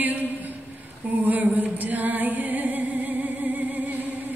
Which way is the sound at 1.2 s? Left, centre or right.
Right.